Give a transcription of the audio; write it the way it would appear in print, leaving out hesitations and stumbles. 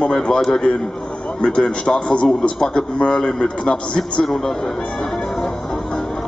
Moment weitergehen mit den Startversuchen des Bucket Merlin mit knapp 1700 Wellen.